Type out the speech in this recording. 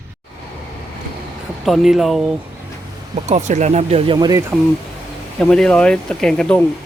ครับตอนนี้เรา ประกอบเสร็จแล้วนะครับ เดี๋ยวยังไม่ได้ทำ ยังไม่ได้ร้อยตะแกรงกระด้ง